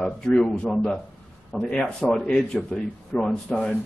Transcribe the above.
drills on the outside edge of the grindstone.